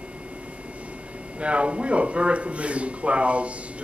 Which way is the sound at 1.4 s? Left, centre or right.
Right.